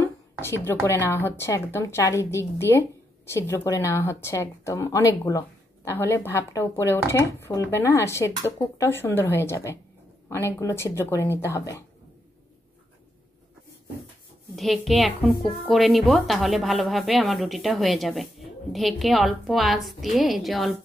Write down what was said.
ছিদ্র করে নেওয়া হচ্ছে, একদম চারিদিক দিয়ে ছিদ্র করে নেওয়া হচ্ছে একদম অনেকগুলো, তাহলে ভাপটা উপরে ওঠে ফুলবে না আর সেদ্ধ কুকটাও সুন্দর হয়ে যাবে। অনেকগুলো ছিদ্র করে নিতে হবে। ঢেকে এখন কুক করে নিব, তাহলে ভালোভাবে আমার রুটিটা হয়ে যাবে। ঢেকে অল্প আঁচ দিয়ে, এই যে অল্প।